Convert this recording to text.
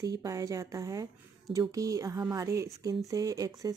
सी पाया जाता है, जो कि हमारे स्किन से एक्सेस।